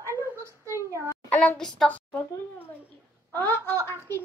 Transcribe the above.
Anong gusto niyo? Anong gusto ko? Huwag mo naman Oo, akin.